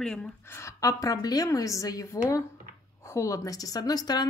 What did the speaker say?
А проблемы из-за его холодности. С одной стороны,